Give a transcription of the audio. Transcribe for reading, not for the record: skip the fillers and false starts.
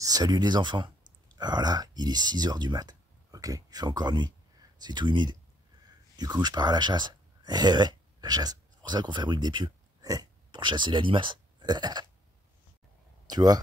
Salut les enfants. Alors là, il est 6 heures du mat. Ok, il fait encore nuit. C'est tout humide. Du coup, je pars à la chasse. Eh ouais, la chasse. C'est pour ça qu'on fabrique des pieux. Pour chasser la limace. Tu vois,